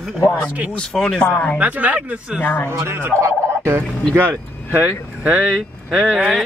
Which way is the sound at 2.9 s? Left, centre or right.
Right.